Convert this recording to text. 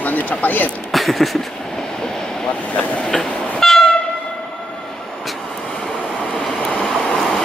Zwany Czapajewem.